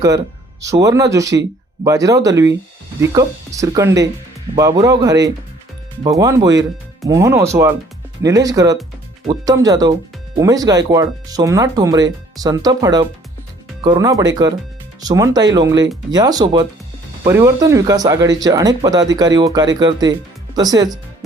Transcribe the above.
कर, सुवर्णा जोशी, बाजीराव दलवी, दीपक श्रीखंडे, बाबुराव घारे, भगवान भोईर, मोहन ओसवाल, निलेश घरत, उत्तम जाधव, उमेश गायकवाड, सोमनाथ ठोंबरे, संत फडप, करुणा बडेकर, सुमनताई लोंगले यासोबत परिवर्तन विकास आघाडीचे अनेक पदाधिकारी व कार्यकर्ते तसेच.